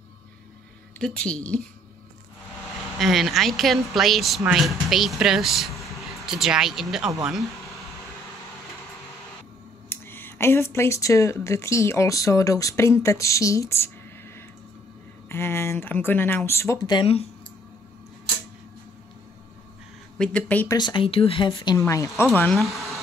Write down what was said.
the tea, and I can place my papers to dry in the oven. I have placed to the tea also those printed sheets, and I'm gonna now swap them with the papers I do have in my oven.